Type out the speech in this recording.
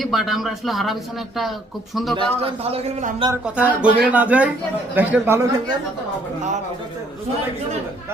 But আমরা আসলে হারা পিছনে একটা খুব সুন্দর কারণ। নেক্সট টাইম ভালো খেলবেন, আমরা আর কথা গভীরে না যাই, নেক্সট টাইম ভালো খেলবেন। আর।